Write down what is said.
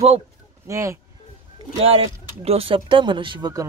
Ne, are de o săptămână și văd că nu.